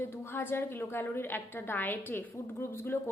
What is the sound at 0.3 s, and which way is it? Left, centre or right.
A woman's voice, left.